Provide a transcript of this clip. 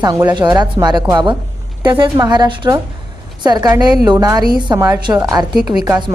सांगोला शहरात स्मारक व्हावं. तसेच महाराष्ट्र सरकारने लोणारी समाज आर्थिक विकास.